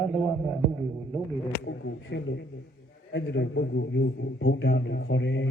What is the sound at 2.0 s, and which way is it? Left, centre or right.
A man's voice, left.